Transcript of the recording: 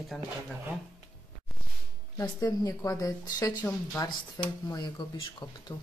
Śmietankowego. Następnie kładę trzecią warstwę mojego biszkoptu.